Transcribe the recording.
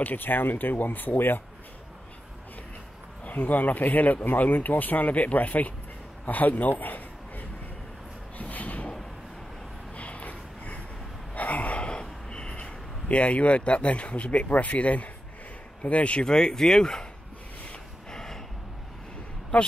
To town and do one for you. I'm going up a hill at the moment. Do I sound a bit breathy? I hope not. Yeah, you heard that then. I was a bit breathy then. But there's your view.